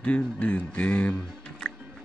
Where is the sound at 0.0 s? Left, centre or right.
Left.